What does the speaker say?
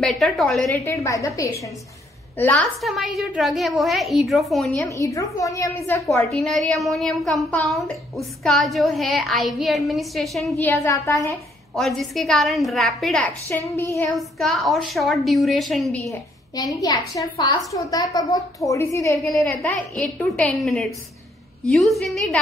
Better tolerated by the patients. Last हमारी जो drug है वो है edrophonium. Edrophonium is a quaternary ammonium compound. उसका जो है आईवी एडमिनिस्ट्रेशन किया जाता है और जिसके कारण रैपिड एक्शन भी है उसका और शॉर्ट ड्यूरेशन भी है, यानी कि एक्शन फास्ट होता है पर बहुत थोड़ी सी देर के लिए रहता है, 8 to 10 minutes. Used in the